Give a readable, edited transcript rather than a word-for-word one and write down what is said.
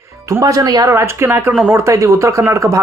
ತುಂಬಾ ಜನ ಯಾರು ರಾಜಕೀಯ ನಾಯಕರನ್ನು ನೋಡ್ತಾ ಇದ್ದೀವಿ ಉತ್ತರ ಕರ್ನಾಟಕ.